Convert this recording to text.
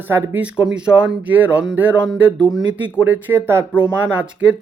Service commission যে রন্ধ্রে রন্ধ্রে দুর্নীতি করেছে তার প্রমাণ আজকে।